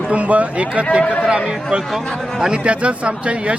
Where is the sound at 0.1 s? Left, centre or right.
Right.